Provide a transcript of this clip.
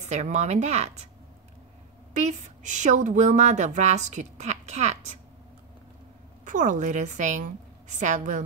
Their mom and dad. Biff showed Wilma the rescued cat. "Poor little thing," said Wilma.